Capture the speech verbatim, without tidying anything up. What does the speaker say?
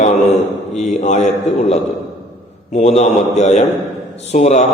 ആണ് ഈ ആയത്ത് ഉള്ളത്. മൂന്നാം അധ്യായം സൂറ.